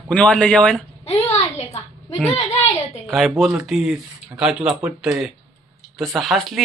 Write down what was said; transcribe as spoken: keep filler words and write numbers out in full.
कुणी वाढलं जेवायला? मी वाढले का? मी तुला जायला होते. काय बोलतीस, काय तुला पटतंय? तसं हसली.